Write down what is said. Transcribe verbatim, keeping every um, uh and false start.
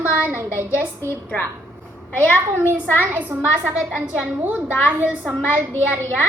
Ng digestive tract. Kaya kung minsan ay sumasakit ang tiyan mo dahil sa mild diarrhea,